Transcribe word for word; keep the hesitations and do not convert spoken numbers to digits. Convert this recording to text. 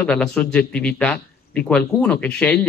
dalla soggettività di qualcuno che sceglie.